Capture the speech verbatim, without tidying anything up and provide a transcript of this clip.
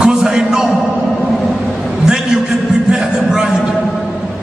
Because I know then you can prepare the bride.